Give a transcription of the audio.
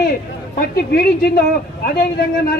పట్టి పీడించిందో అదేవిధంగా.